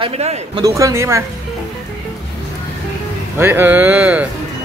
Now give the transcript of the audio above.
ไม่ได้ มาดูเครื่องนี้มา เฮ้ยเออ